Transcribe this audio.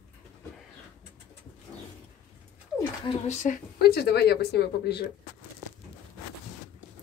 Хорошая. Хочешь, давай я поснимаю поближе.